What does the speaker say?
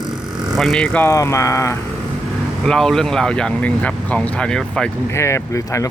วันนี้ก็มา เล่าเรื่องราวอย่างหนึ่งครับของสถานีรถไฟกรุงเทพหรือสถานีรถ